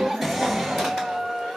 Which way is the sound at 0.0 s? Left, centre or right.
Centre.